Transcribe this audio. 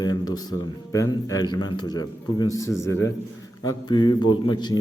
Değerli dostlarım, ben Ercüment Hoca. Bugün sizlere ak büyüyü bozmak için